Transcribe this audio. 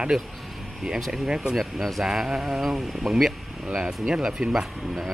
Được thì em sẽ xin phép cập nhật giá bằng miệng. Là thứ nhất là phiên bản.